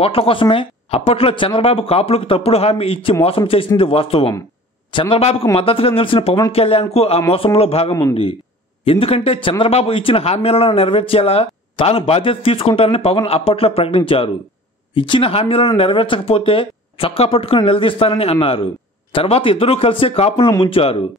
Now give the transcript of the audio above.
ఓట్ల కోసమే అప్పట్లో చంద్రబాబు కాపులకు తప్పుడు హామీ ఇచ్చి మోసం చేసింది వాస్తవం. చంద్రబాబుకు మద్దతుగా నిలిచిన పవన్ కళ్యాణ్కు ఆ మోసంలో భాగం ఉంది. ఎందుకంటే చంద్రబాబు ఇచ్చిన హామీలను నెరవేర్చేలా తాను బాధ్యత తీసుకుంటానని పవన్ అప్పట్లో ప్రకటించారు. ఇచ్చిన హామీలను నెరవేర్చకపోతే చొక్కా పట్టుకుని నిలదీస్తానని అన్నారు. తర్వాత ఇద్దరూ కలిసే కాపులను ముంచారు.